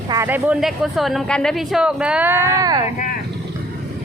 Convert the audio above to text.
ค่ะได้บุญได้กุศลนำกันเด้อพี่โชคเด้อ ค่ะ